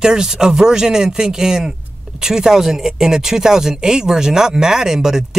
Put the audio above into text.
There's a version, I think, in a 2008 version, not Madden, but a